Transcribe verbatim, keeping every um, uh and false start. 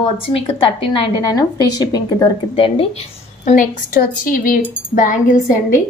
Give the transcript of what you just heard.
వచ్చి మీకు thirteen ninety nine free షిప్పింగ్కి దొరికిద్దండి. Next వచ్చి ఇవి బ్యాంగిల్స్ అండి.